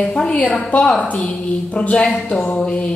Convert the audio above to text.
Quali rapporti il progetto e